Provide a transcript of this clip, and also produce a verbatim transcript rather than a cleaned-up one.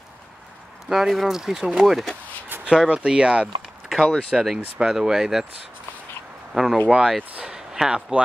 Not even on the piece of wood. Sorry about the uh, color settings, by the way. That's, I don't know why it's half black.